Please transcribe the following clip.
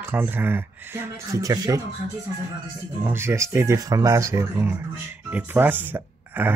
Prendre un petit café. Bon, j'ai acheté des fromages et, bon, et poisses.